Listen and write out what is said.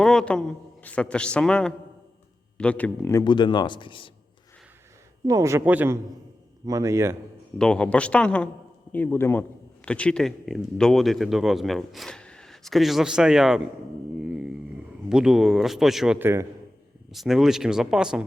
Поворотом, все те ж саме, доки не буде наскрізь. Ну, а вже потім в мене є довга борштанга, і будемо точити і доводити до розміру. Скоріше за все, я буду розточувати з невеличким запасом.